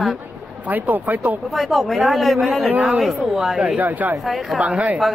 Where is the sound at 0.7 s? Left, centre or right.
Right.